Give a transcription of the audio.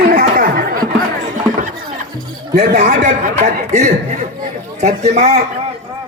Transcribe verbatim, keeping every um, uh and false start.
ஆத்தா. நேத்து ஆட்டோ சத்- இரு, சத்தியமா.